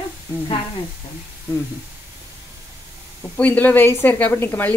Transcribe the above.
కారం వేస్తాను. ఉప్పు ఇందులో వేసారు కాబట్టి ఇంకా మళ్ళీ.